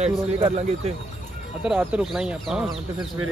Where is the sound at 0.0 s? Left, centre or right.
Right.